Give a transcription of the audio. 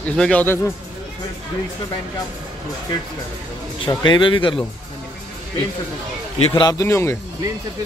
इसमें क्या होता है? इसमें व्हील्स में पहन के आप स्केट्स कर सकते हो। अच्छा, कहीं पे भी कर लो। Plane surface. ये ख़राब तो नहीं होंगे? Plane surface.